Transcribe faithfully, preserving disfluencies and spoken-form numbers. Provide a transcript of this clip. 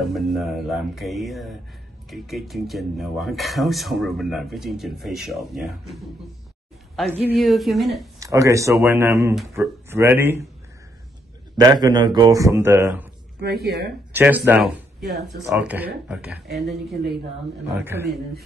Mình ờ, làm cái ờ, cái cái chương trình ờ, quảng cáo xong rồi mình làm cái chương trình facial nha. I'll give you a few minutes. Okay, so when I'm r- ready, that's gonna go from the Right here. Chest down. Yeah, just Okay, right here. Okay. And then you can lay down and I'll Okay. come in and.